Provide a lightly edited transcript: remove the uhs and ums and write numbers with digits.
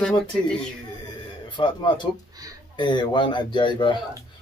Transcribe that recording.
Akkasumatti Faaxumaa Tube waan ajaa'ibaa.